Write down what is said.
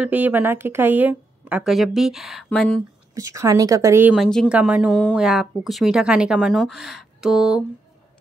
पे ये बना के खाइए। आपका जब भी मन कुछ खाने का करे, मंचिंग का मन हो या आपको कुछ मीठा खाने का मन हो तो।